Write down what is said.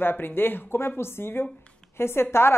Vai aprender como é possível resetar.